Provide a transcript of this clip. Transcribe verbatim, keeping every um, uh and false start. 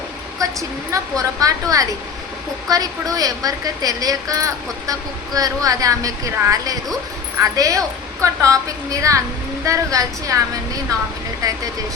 ఒక్క చిన్న పొరపాటు అది. కుక్కర్ ఇప్పుడు ఎవరికి తెలియక కొత్త కుక్కరు అది ఆమెకి రాలేదు. అదే ఒక్క టాపిక్ మీద అందరూ కలిసి ఆమెని నామినేట్ అయితే చేసి.